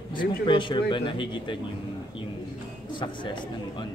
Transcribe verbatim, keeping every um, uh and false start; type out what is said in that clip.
Mas mo pressure ba na higitan yung, yung success ng On?